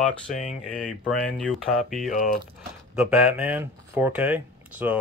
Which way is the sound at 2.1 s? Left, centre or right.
Left.